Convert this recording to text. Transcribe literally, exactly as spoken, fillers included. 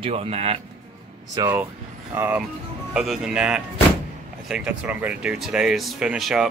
Do on that. So, um, other than that, I think that's what I'm gonna do today is finish up.